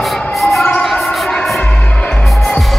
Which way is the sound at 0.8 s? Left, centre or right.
Centre.